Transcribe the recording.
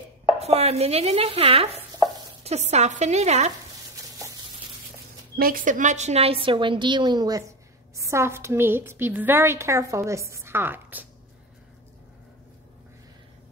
For a minute and a half to soften it up. Makes it much nicer when dealing with soft meats. Be very careful, this is hot.